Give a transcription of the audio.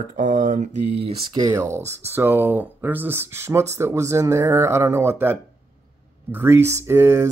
On the scales. So there's this schmutz that was in there. I don't know what that grease is.